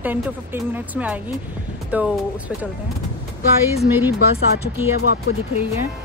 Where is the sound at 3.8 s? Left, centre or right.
Centre.